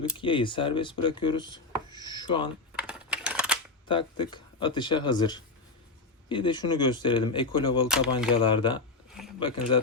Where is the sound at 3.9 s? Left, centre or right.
Centre.